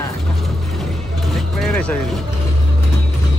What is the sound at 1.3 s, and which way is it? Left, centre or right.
Vehicle, centre.